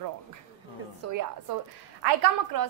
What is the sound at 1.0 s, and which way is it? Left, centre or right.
Speech, right.